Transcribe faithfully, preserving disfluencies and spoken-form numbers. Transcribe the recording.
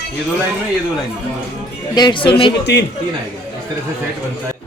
ये दो लाइन में, ये दो लाइन में. डेढ़ सौ में. तीन. तीन आएगा. इस तरह से सेट बनता है.